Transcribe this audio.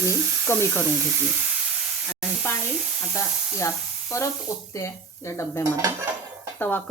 मी कमी करून घेतली आणि पाणी आता यात परत ओतते या डब्यामध्ये. तवा.